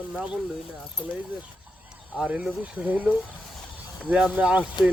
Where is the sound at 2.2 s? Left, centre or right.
Right.